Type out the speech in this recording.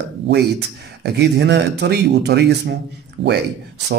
Wait؟ أكيد هنا الطريق، والطريق اسمه way.